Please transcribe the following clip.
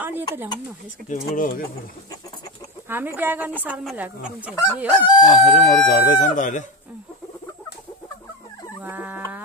अलि यता ल्याउनु न यसको। त्यो बुढो हो कि बुढो। हामी बिहा गर्ने सालमा ल्याएको कुन चाहिँ यही हो? रुमहरू झर्दैछ नि त अहिले। वा।